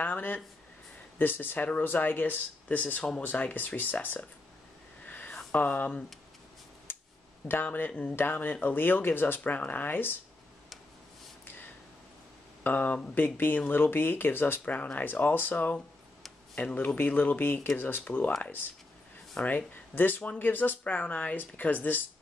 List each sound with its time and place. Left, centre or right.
0.0 s speech: left
5.0 s a sound: left
5.5 s speech: left
6.9 s a sound: left
7.6 s speech: left
9.4 s speech: left
11.4 s a sound: left
12.6 s speech: left
14.6 s speech: left
15.0 s speech: left
20.8 s speech: left